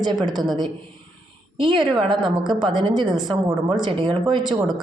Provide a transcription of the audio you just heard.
പരിചയപ്പെടുത്തുന്നത്. ഈ ഒരു വളം നമുക്ക് 15 ദിവസം കൂടുമ്പോൾ ചെടികൾക്ക് ഒഴിച്ചു കൊടുക്കാം.